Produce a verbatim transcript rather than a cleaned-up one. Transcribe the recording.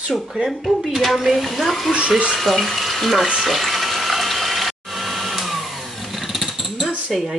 Cukrem ubijamy na puszystą masę. Masę.